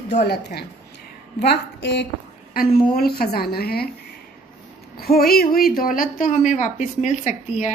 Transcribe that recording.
दौलत है। वक्त एक अनमोल ख़जाना है। खोई हुई दौलत तो हमें वापस मिल सकती है।